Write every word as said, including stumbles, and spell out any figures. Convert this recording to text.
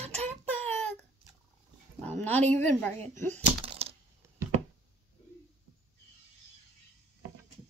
I'm trying to brag. Well, I'm not even bragging.